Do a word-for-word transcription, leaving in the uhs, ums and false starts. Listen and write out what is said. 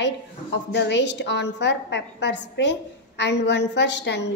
Of the waist, one for pepper spray and one for stun.